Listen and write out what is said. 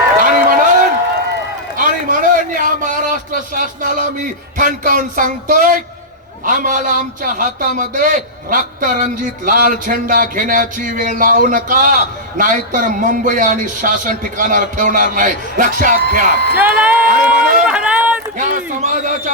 आणि म्हणून या महाराष्ट्र शासनाला मी ठणकावून सांगतोय, आम्हाला आमच्या हातामध्ये रक्तरंजित लाल झेंडा घेण्याची वेळ लावू नका, नाहीतर मुंबई आणि शासन ठिकाणावर ठेवणार नाही, लक्षात घ्या. आणि म्हणून या समाजाच्या.